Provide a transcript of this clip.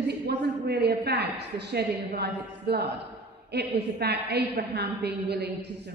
It wasn't really about the shedding of Isaac's blood. It was about Abraham being willing to